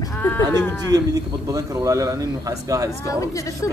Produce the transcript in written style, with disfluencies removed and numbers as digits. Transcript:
Ani wejiga midinka badbadan karo, walaalayaal. Anin waxaa iska ahay iska orod iska.